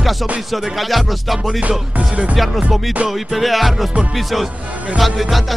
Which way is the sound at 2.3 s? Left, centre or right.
Centre.